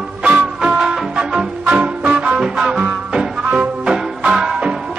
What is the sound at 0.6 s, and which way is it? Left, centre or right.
Music, centre.